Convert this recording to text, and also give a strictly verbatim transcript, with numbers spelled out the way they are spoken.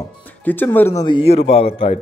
Kitchen വരുന്നത് ഈ ഒരു ഭാഗത്തായിട്ട്.